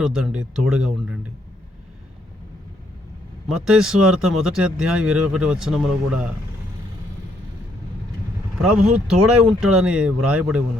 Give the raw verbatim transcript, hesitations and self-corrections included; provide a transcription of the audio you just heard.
వద్దండి, తోడుగా ఉండండి. మత్తయి సువార్త మొదటి అధ్యాయం ఇరవై ఒకటి వచనంలో కూడా ప్రభు తోడై ఉంటాడని వ్రాయబడి ఉన్నది.